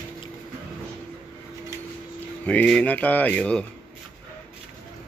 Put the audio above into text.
Uwi na tayo.